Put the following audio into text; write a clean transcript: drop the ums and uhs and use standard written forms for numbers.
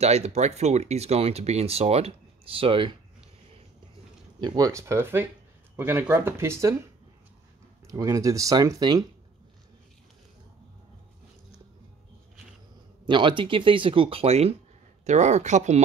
day, the brake fluid is going to be inside, so it works perfect. We're going to grab the piston. We're going to do the same thing. Now, I did give these a good clean. There are a couple